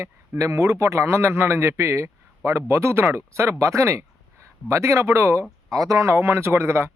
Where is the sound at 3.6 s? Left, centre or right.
Right.